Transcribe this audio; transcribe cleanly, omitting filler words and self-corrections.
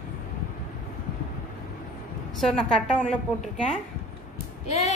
So நான் கரெக்டாக உள்ளே போட்டிருக்கேன்.